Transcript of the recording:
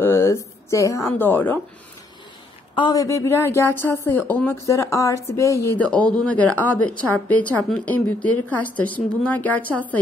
Ceyhan doğru. A ve B birer gerçel sayı olmak üzere A artı B 7 olduğuna göre A çarpı B çarpımının en büyük değeri kaçtır? Şimdi bunlar gerçel sayı.